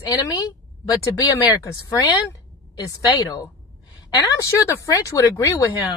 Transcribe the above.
Enemy, but to be America's friend is fatal. And I'm sure the French would agree with him.